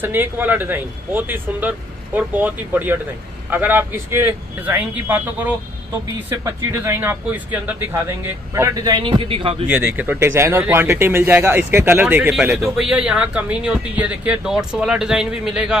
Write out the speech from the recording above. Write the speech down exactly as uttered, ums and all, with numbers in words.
Snake वाला design, बहुत ही सुंदर और बहुत ही बढ़िया डिजाइन। अगर आप इसके डिजाइन की बातों करो तो बीस से पच्चीस डिजाइन आपको इसके अंदर दिखा देंगे। बेटा डिजाइनिंग की दिखा दो। ये देखिए, तो डिजाइन और क्वांटिटी मिल जाएगा। इसके कलर देखिए पहले तो। तो भैया यहाँ कमी नहीं होती। ये देखिए डॉट्स वाला डिजाइन भी मिलेगा।